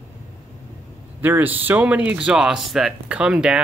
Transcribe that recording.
There is so many exhausts that come down.